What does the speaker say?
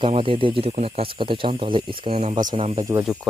আমাদের দিয়ে যদি কোনো কাজ করতে চান তাহলে স্ক্রিনে নাম্বার যোগাযোগ।